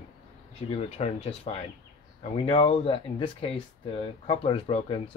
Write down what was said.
You should be able to turn just fine. And we know that in this case the coupler is broken, so